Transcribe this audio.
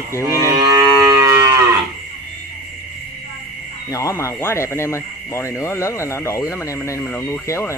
Triệu nha anh em. Nhỏ mà quá đẹp anh em ơi. Bò này nữa lớn là nó đội lắm anh em, mình nuôi khéo là.